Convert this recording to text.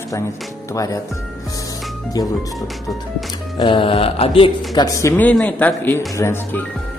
Что они тут творят, делают что-то тут. Объект как семейный, так и женский.